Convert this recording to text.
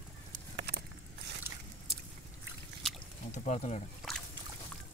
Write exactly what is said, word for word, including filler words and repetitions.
మొత్తం పడతలేడు.